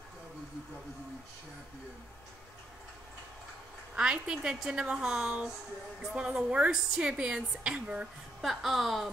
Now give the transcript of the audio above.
WWE Champion. I think that Jinder Mahal is one of the worst champions ever. But,